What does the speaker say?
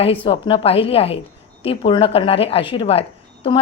काही स्वप्न पाहिली आहेत ती पूर्ण करणारे आशीर्वाद. तुम्हाला.